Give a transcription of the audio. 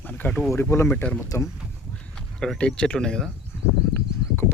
మనకు అటు వరి పొలం పెట్టారు మొత్తం. అక్కడ టేక్ చెట్లు ఉన్నాయి కదా.